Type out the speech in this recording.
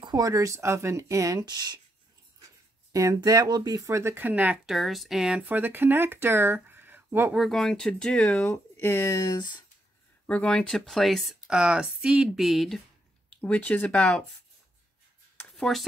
Quarters of an inch, and that will be for the connectors. And for the connector, what we're going to do is we're going to place a seed bead, which is about 4